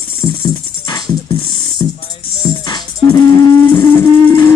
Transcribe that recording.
Mas é.